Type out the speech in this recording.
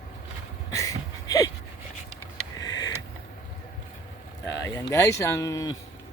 Ayan guys, ang